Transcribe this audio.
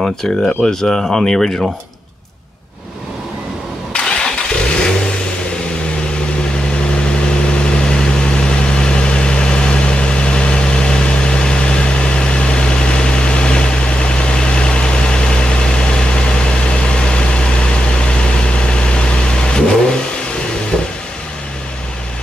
Silencer that was on the original.